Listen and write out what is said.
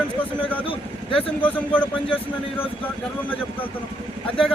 కోసమే కాదు, దేశం కోసం కూడా పనిచేస్తుందని ఈరోజు గర్వంగా చెప్పుకోగలుగుతున్నాం. అంతేకాదు.